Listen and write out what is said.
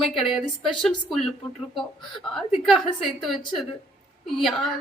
கிடையாது. ஸ்பெஷல் ஸ்கூல்ல போட்டிருக்கோம். அதுக்காக சேர்த்து வச்சது.